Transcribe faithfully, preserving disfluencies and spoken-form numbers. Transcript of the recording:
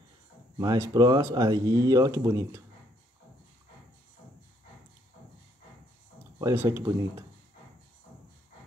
Mais próximo. Aí, ó que bonito. Olha só que bonito.